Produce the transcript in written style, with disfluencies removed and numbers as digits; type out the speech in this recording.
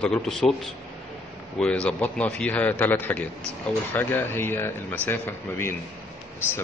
تجربة الصوت وظبطنا فيها ثلاث حاجات. أول حاجة هي المسافة ما بين.